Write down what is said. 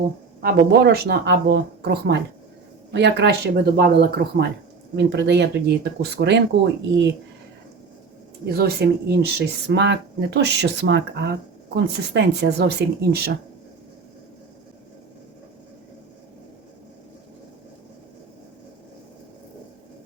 Або борошно, або крохмаль. Ну, я краще би додала крохмаль. Він придає тоді таку скоринку і зовсім інший смак. Не то, що смак, а консистенція зовсім інша.